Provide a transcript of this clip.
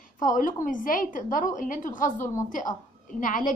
فهقول لكم إزاي تقدروا اللي انتوا تغذوا المنطقة، نعالج.